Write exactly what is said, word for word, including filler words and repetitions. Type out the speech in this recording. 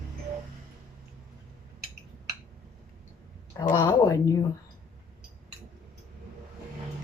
Kawawa niyo.